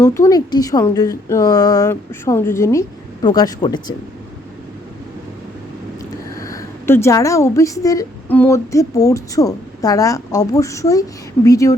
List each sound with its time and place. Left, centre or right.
0.0 s a woman's voice: centre
6.3 s a woman's voice: centre